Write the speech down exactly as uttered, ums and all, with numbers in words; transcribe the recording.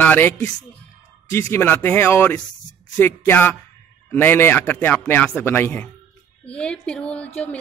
बना रहे हैं, किस चीज़ की बनाते हैं और इससे क्या नए नए आकृतियाँ आपने आज तक बनाई हैं? ये पिरूल जो।